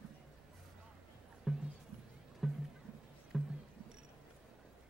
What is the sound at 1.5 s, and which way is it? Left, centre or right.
Music, centre.